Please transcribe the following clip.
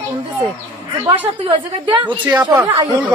Phone দিছে যে বসা তুই ওই জায়গায় দিয়া। বুঝছি আপা। সরিয়ে আইয়ে।